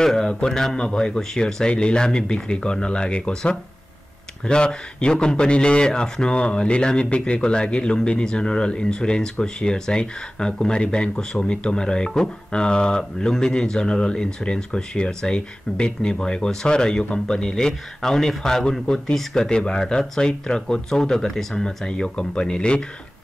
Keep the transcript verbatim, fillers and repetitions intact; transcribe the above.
को नाममा भएको सेयर चाहिँ लिलामी बिक्री गर्न लागेको छ र यो कम्पनीले आफ्नो लिलामी बिक्रीको लागि लुम्बिनी जनरल इन्सुरेन्सको सेयर चाहिँ कुमारी ब्याङ्कको स्वामित्वमा रहेको लुम्बिनी जनरल इन्सुरेन्सको सेयर चाहिँ बेच्ने भएको छ र यो कम्पनीले आउने फागुनको तीस गतेबाट चैत्रको चौध गतेसम्म चाहिँ यो कम्पनीले।